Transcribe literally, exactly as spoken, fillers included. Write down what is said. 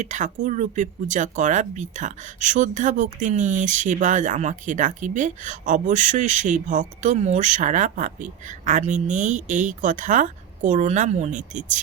ঠাকুর রূপে পূজা করা বৃথা। শ্রদ্ধা ভক্তি নিয়ে সেবা আমাকে ডাকিবে, অবশ্যই সেই ভক্ত মোর সাড়া পাবে। আমি নেই এই কথা করো না মনেতে।